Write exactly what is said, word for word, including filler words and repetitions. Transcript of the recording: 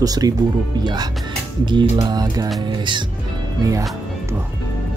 Ribu rupiah. Gila guys. Nih ya, tuh.